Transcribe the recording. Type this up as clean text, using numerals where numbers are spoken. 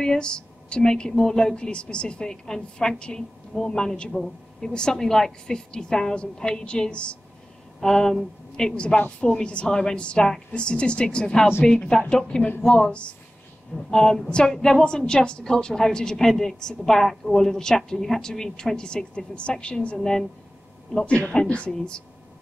Areas to make it more locally specific and, frankly, more manageable. It was something like 50,000 pages. It was about 4 metres high when stacked. The statistics of how big that document was. So there wasn't just a cultural heritage appendix at the back or a little chapter. You had to read 26 different sections and then lots of appendices.